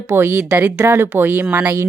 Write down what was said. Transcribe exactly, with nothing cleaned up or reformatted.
పోయి దరిద్రాలు పోయి మన.